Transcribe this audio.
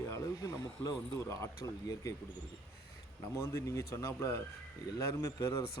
அளவுக்கு நமக்குள்ளே வந்து ஒரு ஆற்றல் இயற்கை கொடுத்துருக்கு. நம்ம வந்து நீங்கள் சொன்னாப்புல எல்லாருமே பேரரசன்.